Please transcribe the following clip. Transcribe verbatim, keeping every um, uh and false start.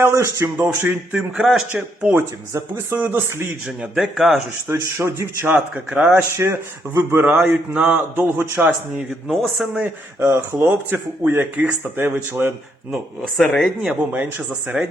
Мелиш, чим довше, тим краще. Потім записую дослідження, де кажуть, що, що дівчатка краще вибирають на довгочасні відносини е, хлопців, у яких статевий член, ну, середній або менше за середній.